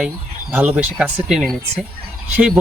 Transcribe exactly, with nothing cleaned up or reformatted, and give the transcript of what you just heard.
ভালোবেসে কাছে টেনে নিচ্ছে। সেই।